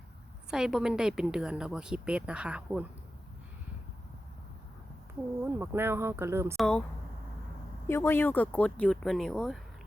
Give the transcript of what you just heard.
ใส่บ่แม่นได้เป็นเดือนแล้วบ่ขี้เป็ดนะคะพู้น พู้นบักนาวเฮาก็เริ่มเอา อยู่บ่อยู่ก็กดหยุดวันนี้โอ้ย